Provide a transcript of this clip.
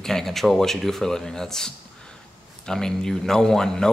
Can't control what you do for a living. That's, I mean, no one.